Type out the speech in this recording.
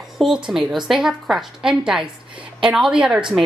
Whole tomatoes. They have crushed and diced and all the other tomatoes.